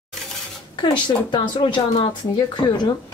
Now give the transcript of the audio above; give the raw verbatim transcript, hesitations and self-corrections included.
Karıştırdıktan sonra ocağın altını yakıyorum.